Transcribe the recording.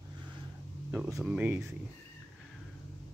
It was amazing.